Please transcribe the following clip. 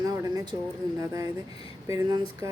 ഉടനെ ചോറ് തിന്നുക. അതായത് പെരുന്നാൾ നിസ്കാരം.